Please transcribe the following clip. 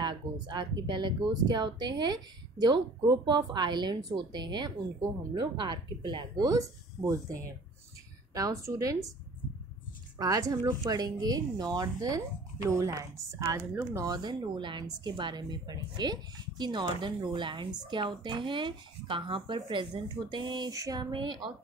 आर्किपेलागोस क्या होते हैं? जो group of islands होते हैं उनको हम लोग आर्किपेलागोस बोलते हैं। Now students, आज हम लोग पढ़ेंगे नॉर्दर्न लोलैंड्स। आज हम लोग नॉर्दर्न लोलैंड्स के बारे में पढ़ेंगे कि नॉर्दर्न लोलैंड्स क्या होते हैं, कहाँ पर प्रेजेंट होते हैं एशिया में और।